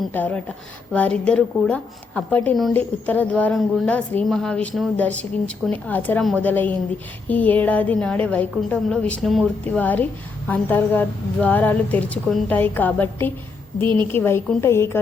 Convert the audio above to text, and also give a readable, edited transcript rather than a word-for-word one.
ఉంటారట. వారిద్దరూ కూడా అప్పటి నుండి ఉత్తర ద్వారం గుండా శ్రీ మహావిష్ణువు దర్శించుకునే ఆచారం మొదలయ్యింది. ఈ ఏడాది నాడే వైకుంఠంలో విష్ణుమూర్తి వారి అంతర్ద్వారాలు తెరుచుకుంటాయి కాబట్టి దీనికి వైకుంఠ.